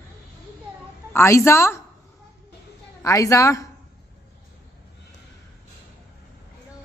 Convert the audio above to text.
Aiza, Aiza.